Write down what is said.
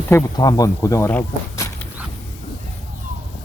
밑에부터 한번 고정을 하고.